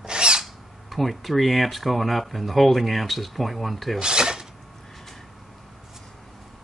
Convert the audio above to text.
0.3 amps going up, and the holding amps is 0.12.